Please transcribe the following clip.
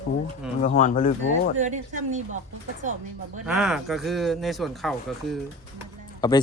โอ้ มันก็ฮ้อนพะลึกโพด เหลือได้ซ้ำนี่บอกกระสอบนี่บ่เบิด ก็คือในส่วนข้าวก็คือ เอาไป